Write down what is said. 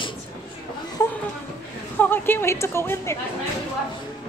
Oh, I can't wait to go in there.